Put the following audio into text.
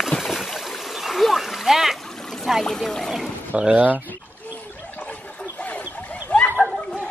Yeah. That is how you do it. Oh yeah?